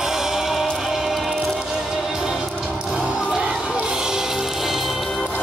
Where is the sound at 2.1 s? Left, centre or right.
Centre.